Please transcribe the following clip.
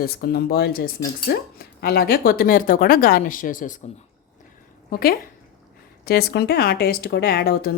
చేసుకుందాం బాయిల్ చేసిన ఎగ్స్. అలాగే కొత్తిమీరతో కూడా గార్నిష్ చేసేసుకుందాం. ఓకే, చేసుకుంటే ఆ టేస్ట్ కూడా యాడ్ అవుతుంది.